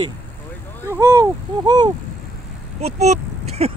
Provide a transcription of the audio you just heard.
Woohoo! Woohoo! Put put!